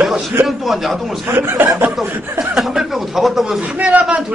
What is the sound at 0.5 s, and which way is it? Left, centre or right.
Speech, centre.